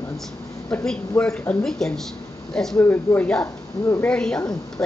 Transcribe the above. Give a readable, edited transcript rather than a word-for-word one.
Months. But we'd work on weekends. As we were growing up, we were very young.